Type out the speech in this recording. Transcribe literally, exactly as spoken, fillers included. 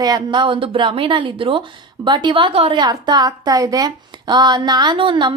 ಅನ್ನೋ ಒಂದು ಭ್ರಮೆನಲ್ಲಿದ್ರು. ಬಟ್ ಇವಾಗ ಅವ್ರಿಗೆ ಅರ್ಥ ಆಗ್ತಾ ಇದೆ, ಆ, ನಾನು.